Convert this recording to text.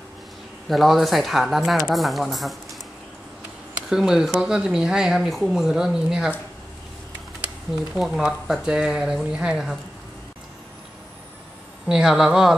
เดี๋ยวเราจะใส่ฐานด้านหน้ากับด้านหลังก่อนนะครับ เครื่องมือเขาก็จะมีให้ครับ มีคู่มือแล้วก็มีนี่ครับ มีพวกน็อตประแจอะไรพวกนี้ให้นะครับ นี่ครับเราก็